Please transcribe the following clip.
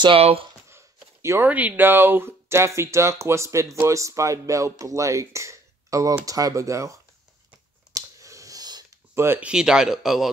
So, you already know Daffy Duck was been voiced by Mel Blanc a long time ago. But he died a long